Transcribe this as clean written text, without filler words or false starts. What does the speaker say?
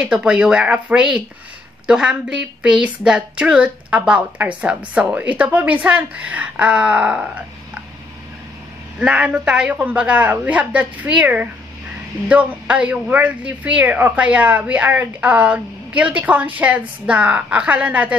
Ito po, you are afraid to humbly face the truth about ourselves. So, ito po minsan, na ano tayo, kumbaga, we have that fear, yung worldly fear, o kaya we are guilty conscience na akala natin.